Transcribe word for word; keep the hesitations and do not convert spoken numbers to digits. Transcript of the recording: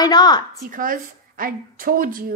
Not? Because I told you.